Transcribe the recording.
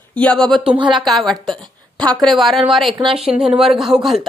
याबाबत तुम्हाला काय वाटतं? ठाकरे वारंवार एकनाथ शिंदेंवर घाव घालतात.